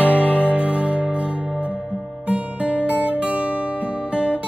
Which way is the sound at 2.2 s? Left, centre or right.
Right.